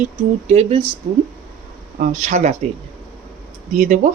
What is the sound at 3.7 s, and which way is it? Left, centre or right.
Speech, right.